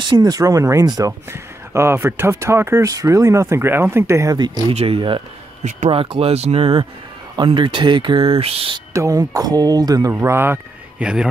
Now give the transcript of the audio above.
Seen this Roman Reigns though. For Tough Talkers, really nothing great. I don't think they have the AJ yet. There's Brock Lesnar, Undertaker, Stone Cold, and The Rock. Yeah, they don't.